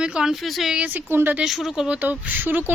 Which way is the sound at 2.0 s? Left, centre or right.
Right.